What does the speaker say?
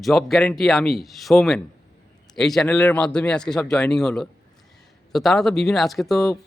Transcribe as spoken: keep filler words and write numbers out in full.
Job guarantee আমি সৌমেন, এই চ্যানেলের মাধ্যমে আজকে সব জয়েনিং হলো। তো তারা তো বিভিন্ন, আজকে তো।